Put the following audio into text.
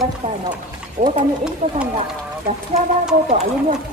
ラクターの大谷恵理子さんがラッシュアワー号と歩みを。